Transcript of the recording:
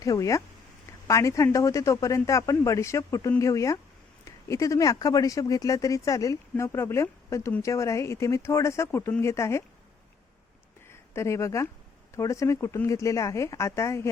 ठेवूया. पाणी थंड होते तोपर्यंत आपण बडीशेप कुटून घेऊया. इथे तुम्ही अख्खा बडीशेप घेतला तरी चालेल, नो प्रॉब्लेम, पण तुमच्यावर आहे. इथे मी थोडंसं कुटून घेत आहे. तर हे बघा, थोडंसं मी कुटून घेतलेलं आहे. आता हे.